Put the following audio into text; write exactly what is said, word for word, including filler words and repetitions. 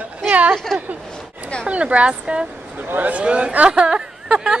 Yeah. No. From Nebraska. Nebraska? Uh-huh.